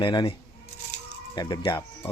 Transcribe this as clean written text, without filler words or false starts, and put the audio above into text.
เลยนะนี่ แบบหยาบๆ